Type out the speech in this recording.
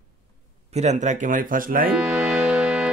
फिर अंतरा की हमारी फर्स्ट लाइन।